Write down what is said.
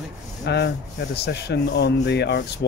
We had a session on the RX1.